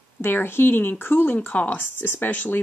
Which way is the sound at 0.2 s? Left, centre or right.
Left.